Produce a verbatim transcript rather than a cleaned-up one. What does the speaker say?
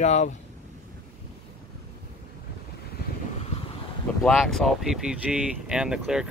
Job. The black's all P P G and the clear.